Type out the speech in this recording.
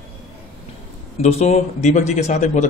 दोस्तों, दीपक जी के साथ एक बहुत